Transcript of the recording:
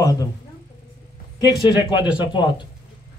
O que vocês recordam dessa foto?